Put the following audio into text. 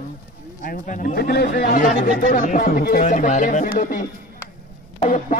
मिथिलेश ने आसानी से 2 रन प्राप्त किए जब तक गेंद फील्ड होती।